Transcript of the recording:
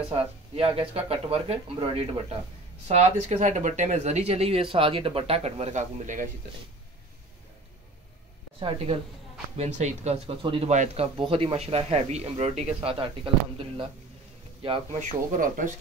साथ ये आ गया इसका कटवर्क एम्ब्रॉयडरी दुपट्टा, साथ इसके साथ दुपट्टे में जरी चली हुई है, साथ ये दुपट्टा कटवर्क आपको मिलेगा इसी तरह। आर्टिकल बिन सईद का, इसका सॉरी रिवायत का बहुत ही माशाअल्लाह हैवी एम्ब्रॉयडरी के साथ आर्टिकल अल्हम्दुलिल्लाह। ये आपको मैं शो करवाता हूँ।